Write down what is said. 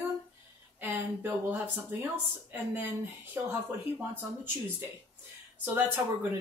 And Bill will have something else, and then he'll have what he wants on the Tuesday. So that's how we're going to